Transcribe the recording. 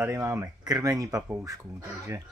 Tady máme krmení papoušků, takže.